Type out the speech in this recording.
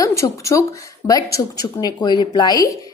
Chuk Chuk, but Chuk Chuk ने कोई reply.